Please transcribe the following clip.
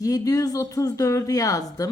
734'ü yazdım.